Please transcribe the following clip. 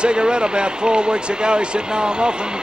Cigarette about 4 weeks ago. He said, no, I'm off and